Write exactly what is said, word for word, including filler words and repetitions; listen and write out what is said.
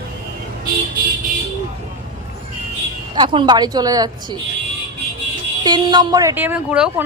এখন বাড়ি চলে যাচ্ছি। তিন নম্বর এটিএমে ঘুরেও কোনো।